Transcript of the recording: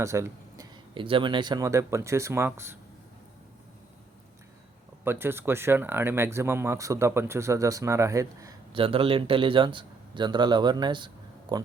असेल. एक्झामिनेशनमध्ये 25 marks, 25 question आणि maximum मार्क्ससुद्धा 25च असणार आहेत. General intelligence, general awareness.